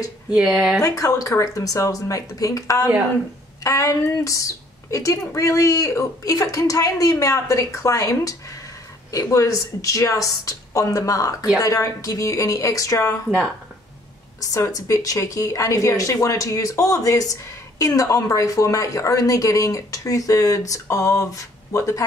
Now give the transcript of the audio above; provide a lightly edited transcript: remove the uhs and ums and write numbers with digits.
Yeah. They colour correct themselves and make the pink. And it didn't really, if it contained the amount that it claimed, it was just on the mark. They don't give you any extra. Nah. So it's a bit cheeky. And if you actually wanted to use all of this in the ombre format, you're only getting 2/3 of what the